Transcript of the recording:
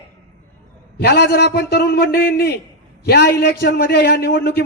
ह्याला जर आपण तरुण मंडळींनी ह्या इलेक्शनमध्ये, ह्या निवडणुकी.